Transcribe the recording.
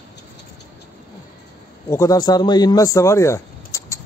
O kadar sarma inmezse var ya.